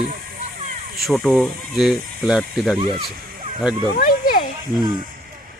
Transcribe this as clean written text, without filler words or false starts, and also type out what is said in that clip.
ছোট যে প্লেয়ারটি দাঁড়িয়ে আছে একদম। হুম।